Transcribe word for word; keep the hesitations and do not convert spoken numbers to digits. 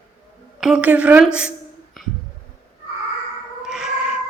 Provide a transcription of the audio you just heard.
Okay friends.